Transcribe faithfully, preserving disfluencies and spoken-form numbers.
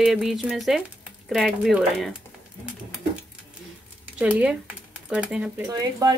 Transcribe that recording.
ये बीच में से क्रैक भी हो रहे हैं। चलिए करते हैं प्लेट। तो एक बार।